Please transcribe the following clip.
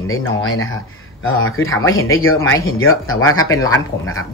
ได้น้อยนะฮะ คือถามว่าเห็นได้เยอะไหมเห็นเยอะแต่ว่าถ้าเป็นร้านผมนะครับ